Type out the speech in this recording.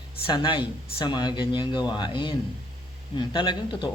Sanay sa mga ganyang gawain. Talagang totoo.